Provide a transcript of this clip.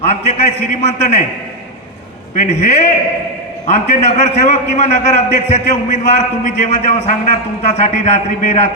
आमचे काय श्रीमंत नाही, पण हे आमचे नगरसेवक किंवा नगर अध्यक्षाचे उमेदवार तुम्ही जेव्हा जेव्हा सांगणार, तुमच्यासाठी रात्री बेरात्री.